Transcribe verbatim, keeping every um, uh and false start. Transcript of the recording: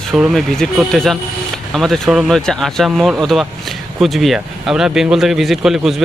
শোরুমে ভিজিট করতে চান, আমাদের শোরুম রয়েছে আসাম মোড় অথবা কুচবিহার। আপনারা বেঙ্গল থেকে ভিজিট করলে কুচবিহার।